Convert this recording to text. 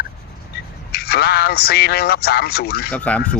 ล่าง 41 กับ 30 กับ 30